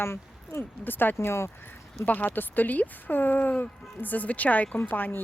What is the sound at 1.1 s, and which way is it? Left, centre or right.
Speech, left.